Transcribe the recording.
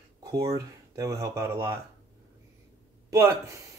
cord. That would help out a lot. But